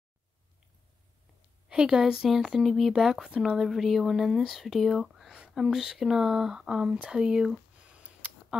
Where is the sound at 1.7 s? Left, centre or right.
Centre.